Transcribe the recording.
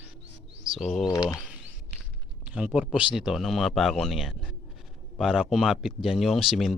So, ang purpose nito ng mga pako niyan, para kumapit dyan yung simento.